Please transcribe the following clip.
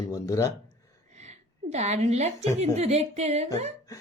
বন্ধুরা, দারুণ লাগছে কিন্তু দেখতে, দেখো।